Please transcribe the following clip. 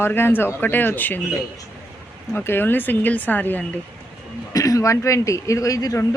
Organza ఒక్కటే వచ్చింది. Okay, only single sorry అండి. 120. ఇది రెండు.